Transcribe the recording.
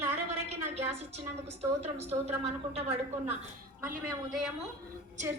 వరకే నాకు గ్యాస్ ఇచ్చినందుకు స్తోత్రం స్తోత్రం అనుకుంటా పడుకున్నా. మళ్ళీ మేము ఉదయము.